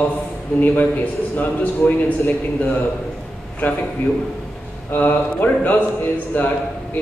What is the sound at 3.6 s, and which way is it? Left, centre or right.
Speech, left.